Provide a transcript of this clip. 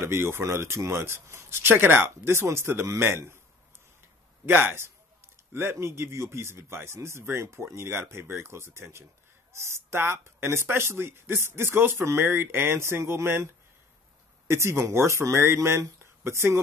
A video for another 2 months. So check it out. This one's to the men. Guys, let me give you a piece of advice, and this is very important. You got to pay very close attention. Stop, and especially, this goes for married and single men. It's even worse for married men, but single